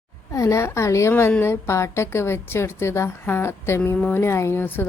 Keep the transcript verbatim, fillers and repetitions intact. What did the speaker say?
അങ്ങനെ അളിയൻ വന്ന് പാട്ടൊക്കെ വെച്ചെടുത്തതാ. ആ തെമിമോനും ഐനൂസ്.